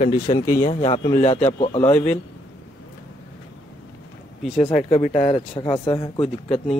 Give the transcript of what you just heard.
Condition के ही है। यहाँ पे मिल जाते हैं आपको अलॉय व्हील, पीछे साइड का भी टायर अच्छा खासा है, कोई दिक्कत नहीं।